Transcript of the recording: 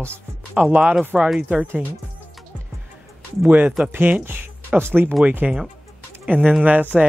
A lot of Friday the 13th with a pinch of Sleepaway Camp. And then let's